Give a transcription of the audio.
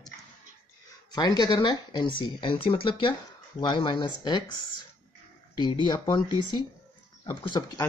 Find क्या करना है, NC। NC मतलब क्या, y minus x TD upon TC। आपको सब।